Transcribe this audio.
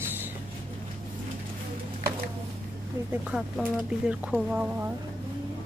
Bir de katlanabilir kova var.